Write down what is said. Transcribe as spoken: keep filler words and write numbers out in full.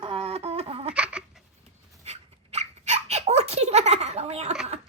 오, 킹받아. 너무요.